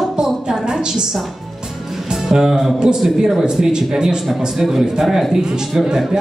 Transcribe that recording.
Полтора часа. После первой встречи, конечно, последовали вторая, третья, четвертая, пятая.